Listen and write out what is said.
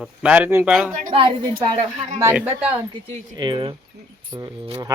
બાર દિન પાડો. બારી દિન પાડો, માન બતાવો ને કે ચીવી ચીકી. એવું.